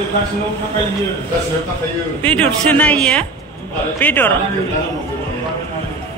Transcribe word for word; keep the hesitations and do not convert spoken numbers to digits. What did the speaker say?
बेदरसो नायो बेदर।